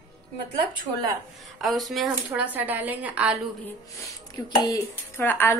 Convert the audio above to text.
मतलब छोला। और उसमें हम थोड़ा सा डालेंगे आलू भी, क्योंकि थोड़ा आलू।